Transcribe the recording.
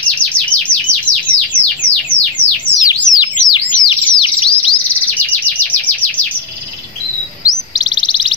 (no speech)